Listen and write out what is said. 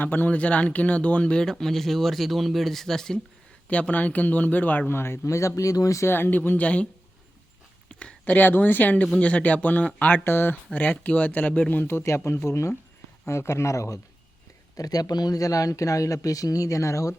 आपण उद्याच्याला आणखीन दोन बेड, म्हणजे हे वरचे दोन बेड दिसत असतील, ते आपण आणखीन दोन बेड वाढवणार आहेत. म्हणजे आपली 200 अंडीपुंजी आहे. तर या 200 अंडीपुंजासाठी आपण 8 रॅक किंवा त्याला बेड म्हणतो, ते आपण पूर्ण करणार आहोत. तर ते आपण उद्याच्याला आणखीन आळीला पेशिंगही देणार आहोत.